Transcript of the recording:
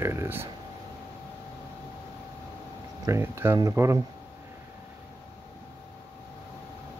There it is. Bring it down the bottom.